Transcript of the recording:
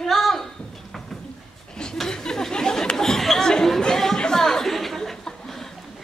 그럼 제 오빠.